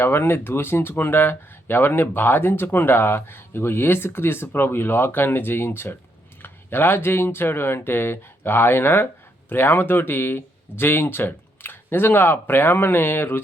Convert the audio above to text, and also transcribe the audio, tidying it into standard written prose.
ఎవరిని దూషించకుండా, ఎవరిని బాధించకుండా ఇగో యేసుక్రీస్తు ప్రభు ఈ లోకాన్ని జయించాడు. ఎలా జయించాడు అంటే ఆయన ప్రేమతోటి జయించాడు. నిజంగా ఆ ప్రేమని రుచి.